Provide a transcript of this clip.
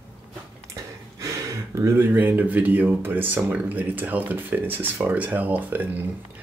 Really random video, but it's somewhat related to health and fitness as far as health and